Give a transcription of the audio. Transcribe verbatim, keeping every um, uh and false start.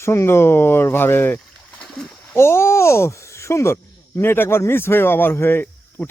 সুন্দরভাবে, ও সুন্দর নেট একবার মিস হয়ে আবার হয়ে।